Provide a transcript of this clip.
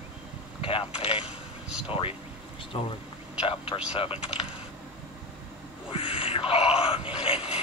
Campaign. Story. Story. Chapter 7. We are many.